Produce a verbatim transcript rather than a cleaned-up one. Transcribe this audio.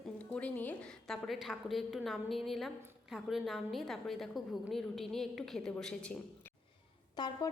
করে নিয়ে তারপরে ঠাকুরের একটু নাম নিয়ে নিলাম। ঠাকুরের নাম নিয়ে তারপরে দেখো ঘুগনি রুটি নিয়ে একটু খেতে বসেছি। তারপর।